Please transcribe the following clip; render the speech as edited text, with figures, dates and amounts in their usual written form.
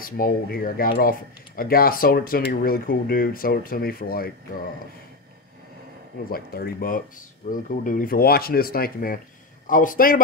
Mold here. I got it off. A guy sold it to me. Really cool dude. Sold it to me for like, it was like 30 bucks. Really cool dude. If you're watching this, thank you, man. I was thinking about